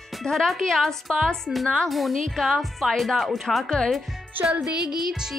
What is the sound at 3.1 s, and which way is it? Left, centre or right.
Speech, centre.